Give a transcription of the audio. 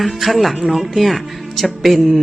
ข้างหลังน้องเนี่ยจะเป็น